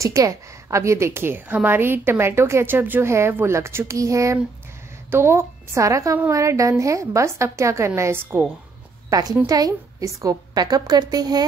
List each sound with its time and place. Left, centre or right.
0.0 s a woman's voice: right
3.1 s a woman's voice: right
5.1 s a woman's voice: right
5.9 s a woman's voice: right
9.1 s a woman's voice: right